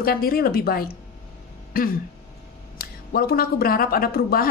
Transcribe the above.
Diri lebih baik. Walaupun aku berharap ada perubahan.